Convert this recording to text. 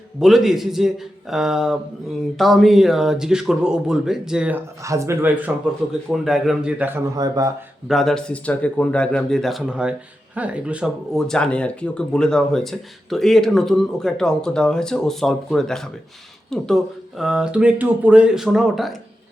বলে দিয়েছি যে তাও আমি জিজ্ঞেস করবো, ও বলবে যে হাজব্যান্ড ওয়াইফ সম্পর্ককে কোন ডায়াগ্রাম দিয়ে দেখানো হয় বা ব্রাদার সিস্টারকে কোন ডায়াগ্রাম দিয়ে দেখানো হয়। হ্যাঁ, এগুলো সব ও জানে আর কি, ওকে বলে দেওয়া হয়েছে। তো এই একটা নতুন ওকে একটা অঙ্ক দেওয়া হয়েছে, ও সলভ করে দেখাবে। তো তুমি একটু পড়ে শোনাও ওটা।